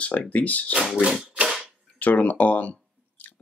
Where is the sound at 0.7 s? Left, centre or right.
Centre.